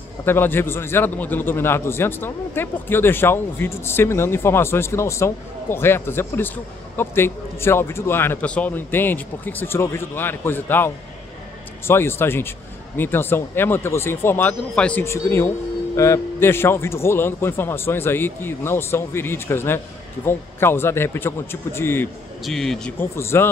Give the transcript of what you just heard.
A tabela de revisões era do modelo Dominar 200, então não tem por que eu deixar um vídeo disseminando informações que não são corretas. É por isso que eu optei por tirar o vídeo do ar, né? O pessoal não entende por que que você tirou o vídeo do ar e coisa e tal. Só isso, tá, gente? Minha intenção é manter você informado e não faz sentido nenhum deixar um vídeo rolando com informações aí que não são verídicas, né? Que vão causar, de repente, algum tipo de confusão.